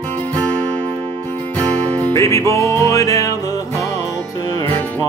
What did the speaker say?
Baby boy down the hall turns.